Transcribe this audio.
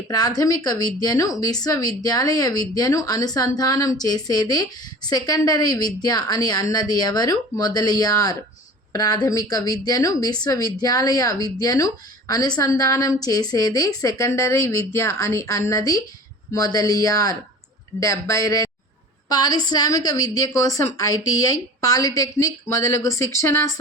ప్రాథమిక విద్యను విశ్వవిద్యాలయ విద్యను అనుసంధానం చేసేదే సెకండరీ విద్య అని అన్నది ఎవరు? మొదలియార్. ప్రాథమిక విద్యను విశ్వవిద్యాలయ విద్యను అనుసంధానం చేసేదే సెకండరీ విద్య అని అన్నది మొదలియార్. 72. పారిశ్రామిక విద్య కోసం ఐటీఐ, పాలిటెక్నిక్ మొదలగు శిక్షణా.